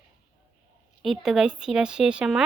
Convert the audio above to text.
এই তো গাইস, ছিঁড়া শেষ আমার।